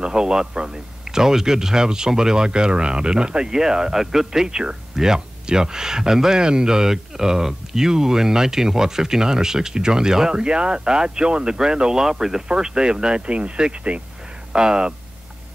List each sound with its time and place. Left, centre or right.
0.0 s speech: centre